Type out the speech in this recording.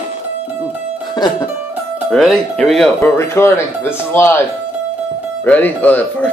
Ready? Here we go. We're recording. This is live. Ready? Oh, that fart.